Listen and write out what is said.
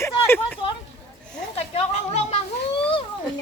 เสิร์ชพ่อสวมหุงกระจกลงลงมาหู